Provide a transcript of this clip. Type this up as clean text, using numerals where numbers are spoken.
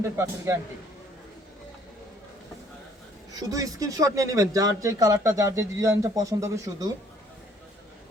100% guarantee. শুধু screenshot নিয়ে নেবেন, যার যে কালারটা, যার যে ডিজাইনটা পছন্দ হবে শুধু।